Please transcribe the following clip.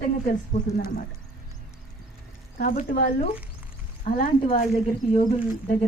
తెలిసిపోతుంది అనమాట. కాబట్టి వాళ్ళు అలాంటి వాళ్ళ దగ్గరికి, యోగుల దగ్గర.